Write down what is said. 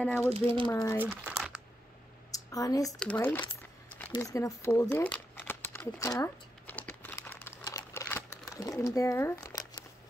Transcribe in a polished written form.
And I would bring my Honest wipes. I'm just gonna fold it like that. Put it in there.